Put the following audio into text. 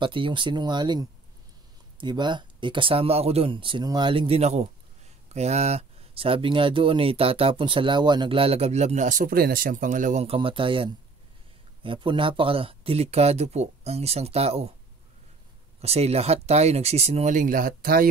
Pati yung sinungaling. Di ba? Eh kasama ako doon, sinungaling din ako. Kaya sabi nga doon eh, tatapon sa lawa, naglalagablab na asupre na siyang pangalawang kamatayan. Kaya po napakadelikado po ang isang tao. Kasi lahat tayo nagsisinungaling, lahat tayo.